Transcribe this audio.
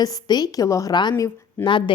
6 кг на день.